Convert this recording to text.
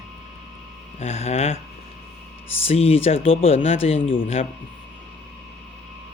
อ่าฮะ4จากตัวเปิดน่าจะยังอยู่นะครับ